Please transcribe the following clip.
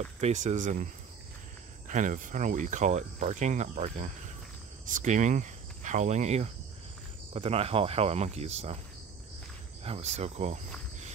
Faces and kind of, I don't know what you call it, barking? Not barking. Screaming, howling at you. But they're not howler monkeys, so that was so cool.